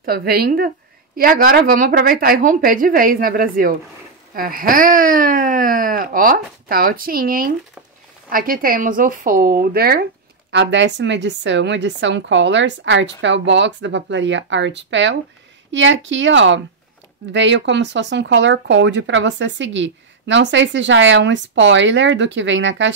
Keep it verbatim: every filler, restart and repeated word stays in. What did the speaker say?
Tá vendo? E agora vamos aproveitar e romper de vez, né, Brasil? Aham! Ó, tá altinho, hein? Aqui temos o folder, a décima edição, edição Colors, Artpel Box, da papelaria Artpel. E aqui, ó, veio como se fosse um color code pra você seguir. Não sei se já é um spoiler do que vem na caixinha.